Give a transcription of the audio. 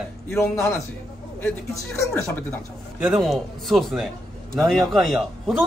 いろんな話。1時間ぐらい喋ってたんちゃう？いやでもそうっすね。なんやかんや。ほとん